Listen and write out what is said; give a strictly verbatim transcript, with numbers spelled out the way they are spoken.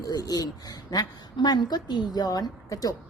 เอ่ยเองนะมันก็ตีย้อนกระจก